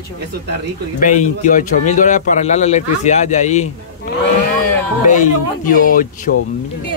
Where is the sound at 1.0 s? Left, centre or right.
Left.